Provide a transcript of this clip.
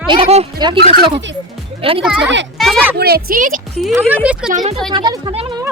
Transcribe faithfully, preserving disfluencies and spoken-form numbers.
এই দেখো এরা কি করছে, দেখো এরা কি করছে, দেখো। করেছি।